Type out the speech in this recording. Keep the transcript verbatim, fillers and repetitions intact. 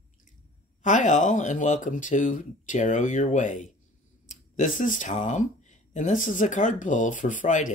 Hi all, and welcome to Tarot Your Way. This is Tom, and this is a card pull for Friday.